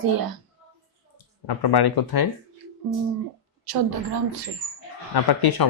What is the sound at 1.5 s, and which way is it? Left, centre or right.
Speech, left.